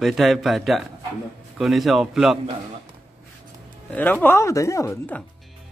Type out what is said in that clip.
Beda badak. Kone oblok. Ora apa-apa tanya bentang.